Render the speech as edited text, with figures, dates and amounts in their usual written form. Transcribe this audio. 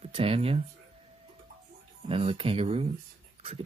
Britannia. And another kangaroo. Looks like a